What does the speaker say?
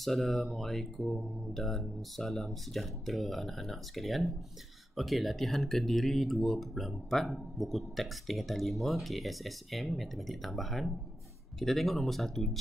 Assalamualaikum dan salam sejahtera anak-anak sekalian. Okey, latihan kendiri 2.4, buku teks tingkatan 5 KSSM Matematik Tambahan. Kita tengok nombor 1J.